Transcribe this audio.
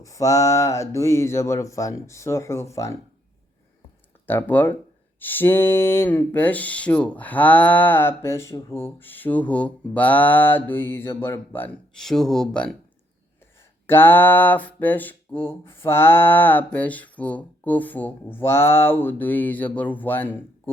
ফা দুই জবর ফান, সুহুফান। তারপর শিন পেশ শু, হা পেশ হু, সুহু, বা দুই জবর বান, সুহুবান। কাফ পেশ কু, ফা পেশ ফু, কুফু, ওয়াও দুই জবর ওয়ান।